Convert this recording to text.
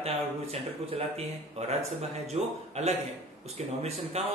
है और वो सेंटर को चलाती है, और राज्यसभा है जो अलग है, उसके नॉमिनेशन कहाँ?